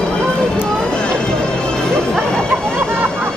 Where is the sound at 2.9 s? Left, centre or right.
Right.